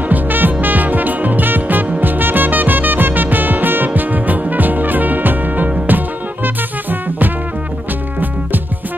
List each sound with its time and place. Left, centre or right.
0.1 s music: right